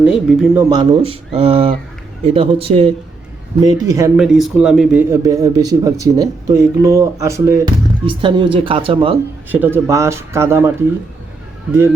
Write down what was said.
নেই বিভিন্ন মানুষ। এটা হচ্ছে মেটি হ্যান্ডমেড স্কুল আমি বেশিরভাগ চিনে। তো এগুলো আসলে স্থানীয় যে কাঁচামাল সেটা হচ্ছে বাঁশ, কাদামাটি দিয়ে।